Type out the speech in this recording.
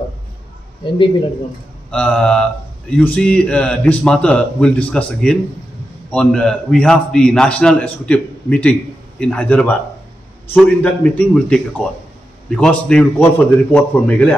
NPP la demand. You see, this matter we'll discuss again on, we have the national executive meeting in Hyderabad. So in that meeting, we'll take a call because they will call for the report from Meghalaya.